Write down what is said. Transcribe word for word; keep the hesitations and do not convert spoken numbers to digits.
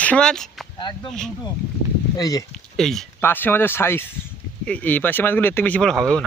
মাছ একদম দুটো। এই যে এই পার্শে মাছের সাইজ, এই পাশে মাছগুলো এর থেকে বেশি বড় হবেও না।